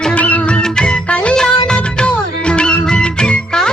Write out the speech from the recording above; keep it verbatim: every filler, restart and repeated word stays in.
கல்யாண தோரணமா.